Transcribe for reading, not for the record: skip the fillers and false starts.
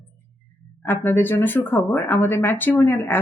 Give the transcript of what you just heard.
আপনাদের জন্য সুখবর, আমাদের ম্যাট্রিমোনিয়াল।